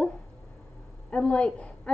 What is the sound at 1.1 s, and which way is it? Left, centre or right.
Speech, centre.